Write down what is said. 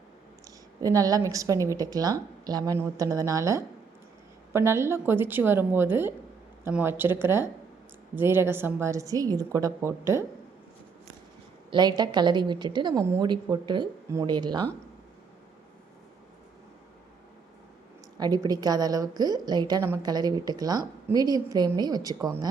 இது நல்லா மிக்ஸ் பண்ணி விட்டுக்கலாம் லெமன் ஊற்றுனதுனால. இப்போ நல்லா கொதித்து வரும்போது நம்ம வச்சுருக்கிற ஜீரக சம்பா அரிசி இது கூட போட்டு லைட்டாக கிளறி விட்டுட்டு நம்ம மூடி போட்டு மூடிடலாம். அடி பிடிக்காத அளவுக்கு லைட்டாக நம்ம கிளறி விட்டுக்கலாம். மீடியம் ஃப்ளேம்லேயே வச்சுக்கோங்க.